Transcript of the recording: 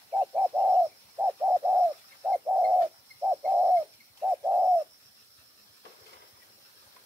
(no speech)